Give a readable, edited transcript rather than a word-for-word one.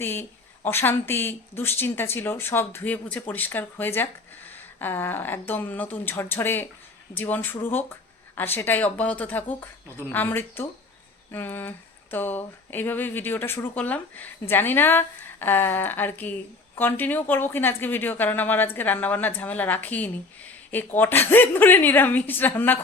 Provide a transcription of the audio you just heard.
অশান্তি, দুশ্চিন্তা ছিল, সব ধুয়ে পুছে পরিষ্কার হয়ে যাক, একদম নতুন ঝরঝরে জীবন শুরু হোক, আর সেটাই অব্যাহত থাকুক আমৃত্যু। তো এইভাবেই ভিডিওটা শুরু করলাম। জানি না আর কি কন্টিনিউ করবো কিনা আজকে ভিডিও, কারণ আমার আজকে রান্নাবান্নার ঝামেলা রাখিনি। এই কটা দিন ধরে নিরামিষ রান্না।